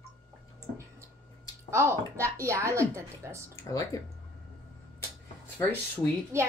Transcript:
Oh, that, yeah, I like that the best. I like it. It's very sweet. Yeah.